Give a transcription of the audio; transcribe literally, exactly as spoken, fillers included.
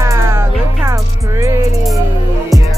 Look how pretty.